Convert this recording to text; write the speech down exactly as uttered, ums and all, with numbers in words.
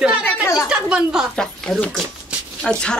TikTok बनबा। रुक अच्छा।